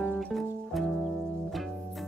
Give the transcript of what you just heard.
(no speech)